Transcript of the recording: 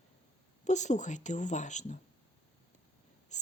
Послухайте уважно.